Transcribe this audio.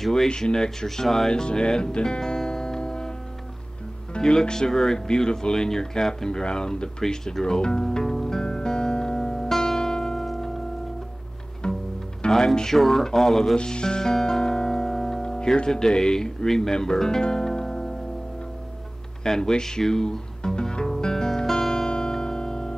Graduation exercise, Ed. You look so very beautiful in your cap and gown, the priesthood robe. I'm sure all of us here today remember and wish you.